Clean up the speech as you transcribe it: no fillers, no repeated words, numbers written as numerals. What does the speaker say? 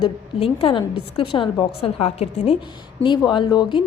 Link ನಾನು ಡಿಸ್ಕ್ರಿಪ್ಷನಲ್ಲಿ ಬಾಕ್ಸಲ್ಲಿ ಹಾಕಿರ್ತೀನಿ, ನೀವು ಅಲ್ಲಿ ಹೋಗಿ.